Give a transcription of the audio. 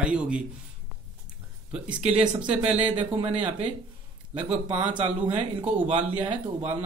होगी। तो इसके लिए सबसे पहले देखो, मैंने यहाँ पे लगभग 5 आलू हैं, इनको उबाल लिया है। तो उबालना।